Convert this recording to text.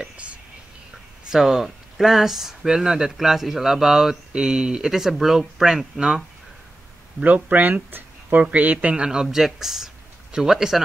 So class, we all know that class is all about it is a blueprint, no? Blueprint for creating an objects. So what is an